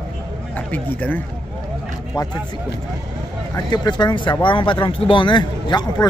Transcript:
A pedida, né? 450. Aqui tem o preço para negociar. Bora, meu patrão, tudo bom, né? Já comprou.